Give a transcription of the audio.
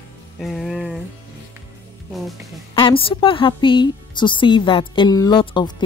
Okay. I'm super happy to see that a lot of